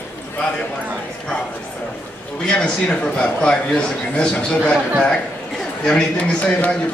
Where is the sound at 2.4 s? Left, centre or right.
Centre.